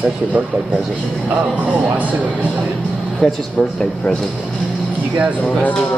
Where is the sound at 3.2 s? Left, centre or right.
Centre.